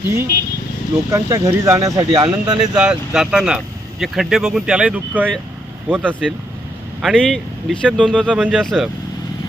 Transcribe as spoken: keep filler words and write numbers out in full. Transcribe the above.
की लोकांच्या घरी जाण्यासाठी आनंदाने जा जाताना जे खड्डे बघून त्यालाही दुःख होत असेल. आणि निषेध नोंदवायचा म्हणजे असं.